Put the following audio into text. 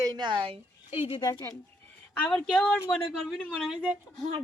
নাই। এই যে দেখেন, আবার কেউ আর মনে করবেন মনে হয় যে।